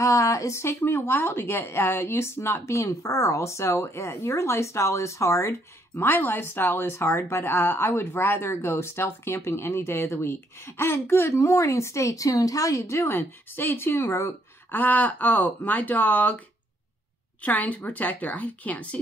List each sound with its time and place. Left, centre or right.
0.0 s speech: left
14.0 s speech: left
14.7 s speech: left
17.4 s speech: left